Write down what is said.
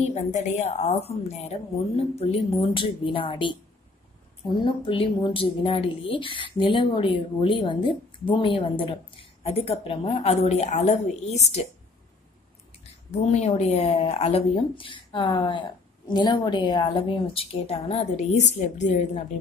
வந்தடைய ஆகும் நேரம் 1.3 வினாடி. 1.3 வினாடிலேயே நிலவுடைய ஒளி வந்து பூமியை வந்துடும். அதுக்கப்புறமா அதோடைய அளவு ஈஸ்ட், பூமியோடைய அளவையும் நிலவுடைய அளவையும் வச்சு கேட்டாங்கன்னா அதோட ஈஸ்டில் எப்படி எழுதணும் அப்படின்னு.